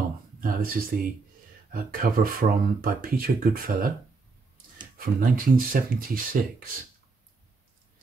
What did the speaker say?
Now this is the cover by Peter Goodfellow from 1976.